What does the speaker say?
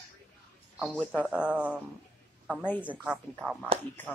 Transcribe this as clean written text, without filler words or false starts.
I'm with a amazing company called MyEcon.